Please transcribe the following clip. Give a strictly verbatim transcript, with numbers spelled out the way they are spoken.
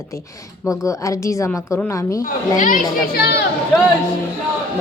मग अर्जी जमा करून आम्ही लाईनीला लागलो आणि.